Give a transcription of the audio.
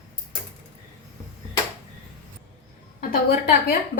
आता वर टाकूया.